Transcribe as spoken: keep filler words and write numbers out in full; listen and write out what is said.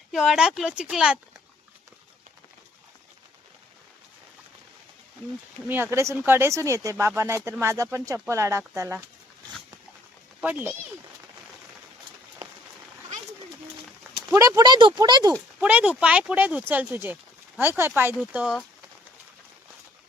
ह्यो अडकलो चिखलात. मी अकडेसून कडेसून येते बाबा, नाहीतर माझा पण चप्पल अडकताला. पडले. पुढे पुढे धु, पुढे धु, पुढे धु, पाय पुढे धु. चल तुझे हय खय पाय धुतो.